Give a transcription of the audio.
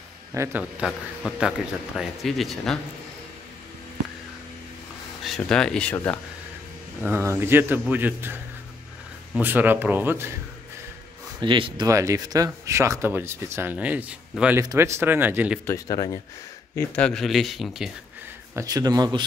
Это вот так идет проект, видите, да? Сюда и сюда. Где-то будет мусоропровод. Здесь два лифта. Шахта будет специально, видите? Два лифта в этой стороне, один лифт в той стороне. И также лесенки. Отсюда могу